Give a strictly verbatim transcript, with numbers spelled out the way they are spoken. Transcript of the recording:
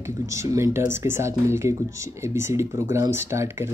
कि कुछ मेंटर्स के साथ मिलके कुछ A B C D program start कर।